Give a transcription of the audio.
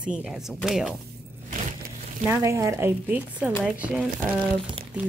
As well. Now they had a big selection of the